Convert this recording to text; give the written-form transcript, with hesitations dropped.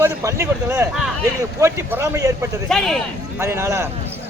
பள்ளிக்கூடத்துல எங்களுக்கு போட்டி பொறாமை ஏற்பட்டது. சரி. அதனால.